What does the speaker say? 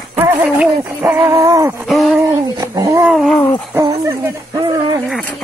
Asa?